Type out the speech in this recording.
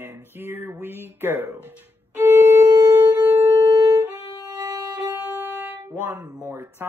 And here we go. One more time.